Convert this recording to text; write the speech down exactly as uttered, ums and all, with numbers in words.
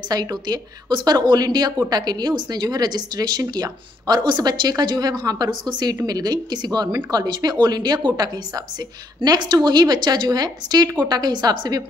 Website होती है, उस पर all India quota के लिए उसने जो है रजिस्ट्रेशन किया और उस बच्चे का जो है वहाँ पर उसको सीट मिल गई किसी गवर्नमेंट कॉलेज में all India quota के हिसाब से। नेक्स्ट वही बच्चा जो है स्टेट कोटा के हिसाब से भी।